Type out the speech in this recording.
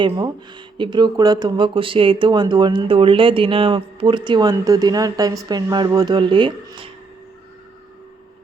Time ಇಬ್ಬರು ಕೂಡ ತುಂಬ ಖುಷಿ ಆಯಿತು. ಒಂದು ಒಂದು ಒಳ್ಳೆಯ ದಿನ, ಪೂರ್ತಿ ಒಂದು ದಿನ ಟೈಮ್ ಸ್ಪೆಂಡ್ ಮಾಡ್ಬೋದು ಅಲ್ಲಿ.